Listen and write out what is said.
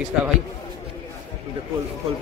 इसका भाई। फुल।